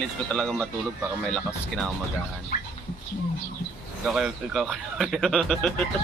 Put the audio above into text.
Ko talaga matulog para may lakas kinaumagahan. Ikaw.